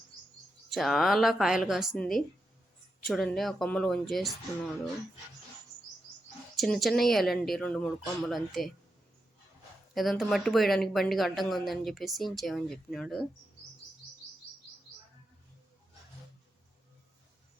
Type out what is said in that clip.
చాలా కాయలు కాసింది. చూడండి, ఆ కొమ్మలు వంచేస్తున్నాడు. చిన్న చిన్న వేయాలండి, 2-3 కొమ్మలు అంతే. అదంతా మట్టి పోయడానికి బండికి అడ్డంగా ఉందని చెప్పేసి ఇంచేయమని చెప్పినాడు.